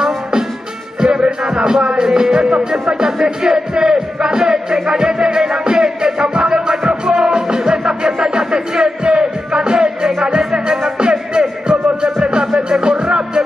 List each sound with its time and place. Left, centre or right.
0.0 s music: right